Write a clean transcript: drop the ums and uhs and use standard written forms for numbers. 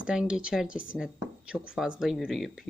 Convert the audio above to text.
Geçercesine çok fazla yürüyüp.